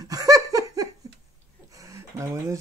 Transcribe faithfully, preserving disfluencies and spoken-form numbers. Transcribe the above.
Mai mănânci.